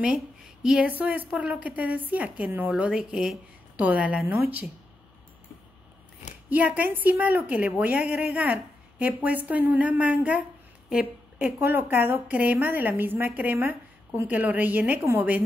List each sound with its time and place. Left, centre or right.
0.0 s a sound: centre
0.8 s a woman's voice: right
2.7 s a woman's voice: centre
3.7 s a woman's voice: right
6.5 s a woman's voice: right